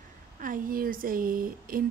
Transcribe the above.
I use a